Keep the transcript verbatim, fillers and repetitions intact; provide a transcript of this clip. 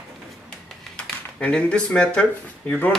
And in this method you don't